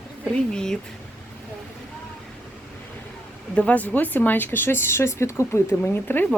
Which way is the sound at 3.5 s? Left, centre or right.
Centre.